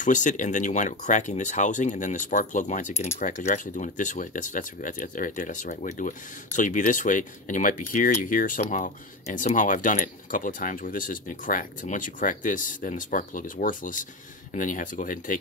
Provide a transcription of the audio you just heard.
Twist it, and then you wind up cracking this housing, and then the spark plug winds up getting cracked because you're actually doing it this way. That's right there. That's the right way to do it. So you'd be this way, and you might be here, you here somehow, and somehow I've done it a couple of times where this has been cracked. And once you crack this, then the spark plug is worthless, and then you have to go ahead and take